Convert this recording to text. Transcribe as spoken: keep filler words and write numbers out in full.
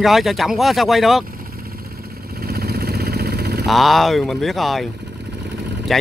Rồi chạy chậm quá sao quay được. Ờ à, mình biết rồi. Chạy.